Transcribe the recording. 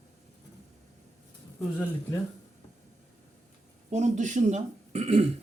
Özellikle. Onun dışında.